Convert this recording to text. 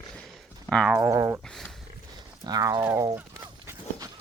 આવ આવ.